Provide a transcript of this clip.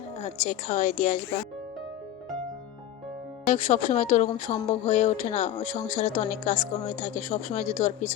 হচ্ছে খাওয়াই দিয়ে আসবা। সবসময় তো ওরকম সম্ভব হয়ে ওঠে না, সংসারে তো অনেক কাজকর্মই থাকে, সবসময় যদি ওর পিছনে।